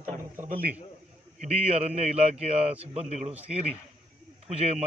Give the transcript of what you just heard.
ನಂತರದಲ್ಲಿ ಇಡೀ ಅರಣ್ಯ ಇಲಾಖೆಯ ಸಿಬ್ಬಂದಿಗಳು ಸೇರಿ ಪೂಜೆ.